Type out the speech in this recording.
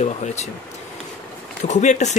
দেওয়া হয়েছে। তো খুবই একটা।